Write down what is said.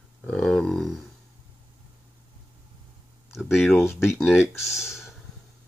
The Beatles, Beatniks.